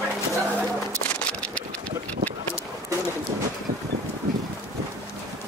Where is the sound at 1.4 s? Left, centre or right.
Centre.